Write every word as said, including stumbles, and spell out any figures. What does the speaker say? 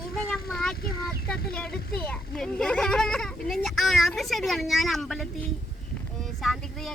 പിന്നെ ഞാൻ മാറ്റി മൊത്തത്തിൽ എടുത്ത്. പിന്നെ ഞാ- ആ, അത് ശരിയാണ്. ഞാൻ അമ്പലത്തിൽ ഏ, ശാന്തിക്രിയ.